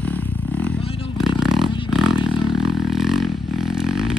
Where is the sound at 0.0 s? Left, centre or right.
Centre.